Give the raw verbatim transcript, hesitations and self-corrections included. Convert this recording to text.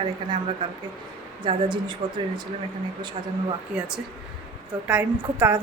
আর এখানে আমরা কালকে যা যা জিনিসপত্র এনেছিলাম, এখানে এগুলো সাজানো বাকি আছে। তো টাইম খুব তাড়াতাড়ি।